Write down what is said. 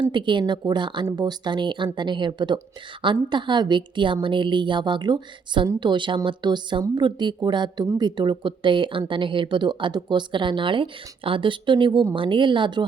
ವಂತಿಕೆಯನ್ನು ಕೂಡ ಅನುಭವಿಸ್ತಾನೆ ಅಂತಲೇ ಹೇಳ್ಬೋದು. ಅಂತಹ ವ್ಯಕ್ತಿಯ ಮನೆಯಲ್ಲಿ ಯಾವಾಗಲೂ ಸಂತೋಷ ಮತ್ತು ಸಮೃದ್ಧಿ ಕೂಡ ತುಂಬಿ ತುಳುಕುತ್ತೆ ಅಂತಲೇ ಹೇಳ್ಬೋದು. ಅದಕ್ಕೋಸ್ಕರ ನಾಳೆ ಆದಷ್ಟು ನೀವು ಮನೆಯಲ್ಲಾದರೂ.